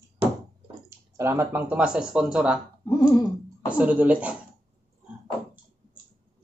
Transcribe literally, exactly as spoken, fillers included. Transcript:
Salamat Mang Tomas sa sponsor ah. Sunod ulit.